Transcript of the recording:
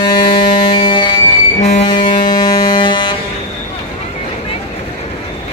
(no speech)